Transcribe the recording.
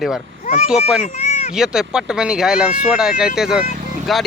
आणि तो पण येतोय पटमणी घ्यायला आणि सोडाय काय त्याचं गाडी.